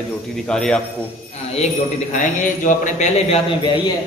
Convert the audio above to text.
झोटी दिखा रही है आपको। हाँ, एक झोटी दिखाएंगे जो अपने पहले ब्याह में ब्याही है।